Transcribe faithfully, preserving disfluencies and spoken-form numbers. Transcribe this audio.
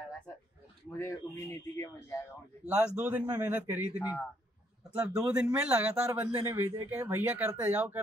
ऐसा मुझे उम्मीद नहीं थी कि मिल जाएगा मुझे। लास्ट दो दिन में मेहनत करी इतनी, हाँ। मतलब दो दिन में लगातार बंदे ने भेजे कि भैया करते जाओ कर।